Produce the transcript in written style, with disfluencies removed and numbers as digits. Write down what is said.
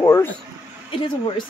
Horse? It is a horse.